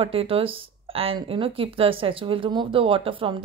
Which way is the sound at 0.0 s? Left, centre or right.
Right.